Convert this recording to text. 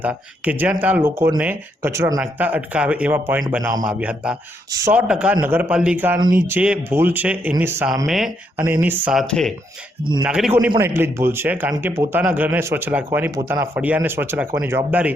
હતા કે જ્યાં ત્યાં લોકોને કચરો નાખતા અટકાવે એવા પોઈન્ટ બનાવવામાં આવ્યા હતા. 100% નગરપાલિકાની જે ભૂલ છે એની સામે અને એની સાથે નાગરિકોની પણ એટલી જ ભૂલ છે, કારણ કે પોતાના ઘરને સ્વચ્છ રાખવાની, પોતાના ફળિયાને સ્વચ્છ રાખવાની જવાબદારી.